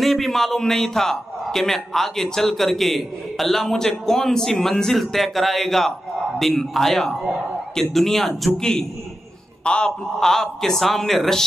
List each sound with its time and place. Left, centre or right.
0.0 s a man's voice: centre; by 9.9 s left
10.2 s a man's voice: centre